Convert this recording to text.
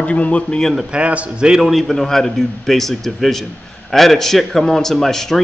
Arguing with me in the past, they don't even know how to do basic division. I had a chick come onto my stream.